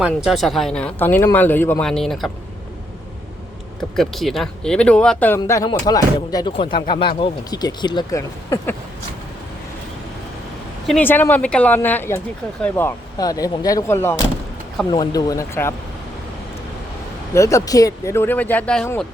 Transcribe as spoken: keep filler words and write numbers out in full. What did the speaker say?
มันเจ้าชาไทยนะ ตอนนี้น้ำมันเหลืออยู่ประมาณนี้นะครับ เกือบเกือบขีดนะ เดี๋ยวไปดูว่าเติมได้ทั้งหมดเท่าไหร่ เดี๋ยวผมจะให้ทุกคนทำการบ้านเพราะว่าผมขี้เกียจคิดเหลือเกิน ที่นี่ใช้น้ำมันเป็นแกลลอนนะ อย่างที่เคยเคยบอกเออเดี๋ยวผมจะให้ทุกคนลองคำนวณดูนะครับ เหลือเกือบขีด เดี๋ยวดูได้ว่ายัดได้ทั้งหมด